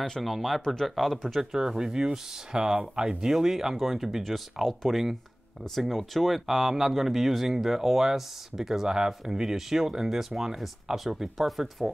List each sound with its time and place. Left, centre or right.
0.2 s speech: centre
1.5 s speech: centre